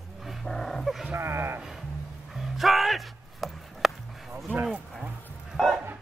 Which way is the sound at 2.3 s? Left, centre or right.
Centre.